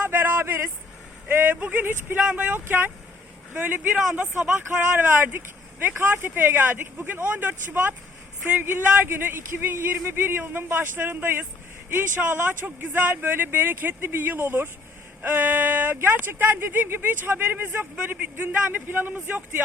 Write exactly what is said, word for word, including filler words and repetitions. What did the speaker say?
Beraberiz. Ee, bugün hiç planda yokken böyle bir anda sabah karar verdik ve Kartepe'ye geldik. Bugün on dört Şubat Sevgililer Günü, iki bin yirmi bir yılının başlarındayız. İnşallah çok güzel böyle bereketli bir yıl olur. Ee, gerçekten dediğim gibi hiç haberimiz yok. Böyle bir dünden bir planımız yoktu.